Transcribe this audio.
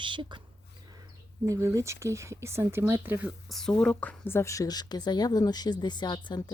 Кущик невеличкий і сантиметрів 40 завширшки. Заявлено 60 см.